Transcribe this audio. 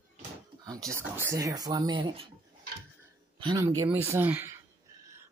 I'm just gonna sit here for a minute. And I'm gonna get me some.